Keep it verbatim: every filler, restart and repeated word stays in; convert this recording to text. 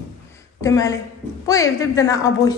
Deməli, bu evdə bir dənə aboy.